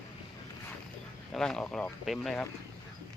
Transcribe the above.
กำลังออกหลอกเต็มเลยครับ